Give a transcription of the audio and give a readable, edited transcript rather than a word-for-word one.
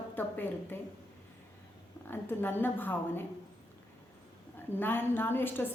ತಪ್ಪೇ ಇರುತ್ತೆ ಅಂತ ನನ್ನ ಭಾವನೆ. ನಾನು ಎಷ್ಟೋ.